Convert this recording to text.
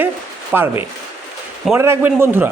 পারবে। মনে রাখবেন বন্ধুরা।